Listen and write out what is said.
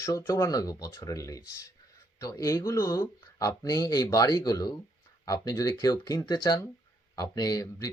194 বছরের লিজ। তো এইগুলো আপনি, এই বাড়িগুলো আপনি যদি কেউ কিনতে চান, আপনি।